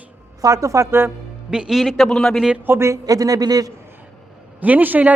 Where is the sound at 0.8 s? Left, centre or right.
Right.